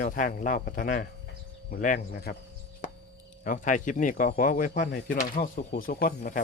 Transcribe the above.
นวทางลาวพัฒนา มื้อแลงนะครับ เอาท้ายคลิปนี้ก็ขออวยพรให้พี่น้องเฮาสุผู้สุคนนะครับ